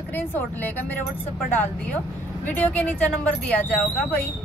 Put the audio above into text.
Screenshot लेकर मेरे WhatsApp पर डाल दियो, वीडियो के नीचे नंबर दिया जाओगा भाई।